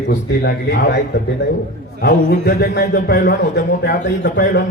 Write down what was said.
कुस्ती लागली. काय तब्येत आहे हो? अहो, उद्योजक नाही तर पहिलवान होते मोठे, आता इथं पहिलवान.